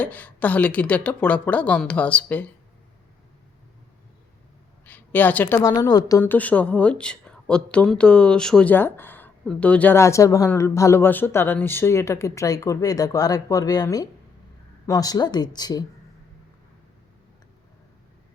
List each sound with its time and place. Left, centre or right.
0.0 s a woman's voice: centre
4.9 s a woman's voice: centre